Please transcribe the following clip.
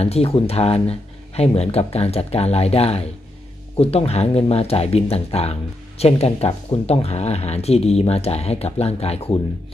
ที่คุณทานให้เหมือนกับการจัดการรายได้ คุณต้องหาเงินมาจ่ายบิลต่างๆ เช่นกันกับคุณต้องหาอาหารที่ดีมาจ่ายให้กับร่างกายคุณ